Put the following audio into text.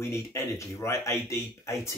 We need energy, right? ATP.